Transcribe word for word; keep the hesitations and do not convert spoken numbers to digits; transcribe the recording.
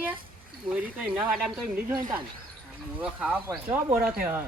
બોરી તો એમના વાડામાં તો એમની જ હોય ને તાન. બોરો ખાવા પડે. ચો બોરો થયો?